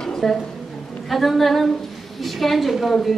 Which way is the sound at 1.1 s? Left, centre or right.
Centre.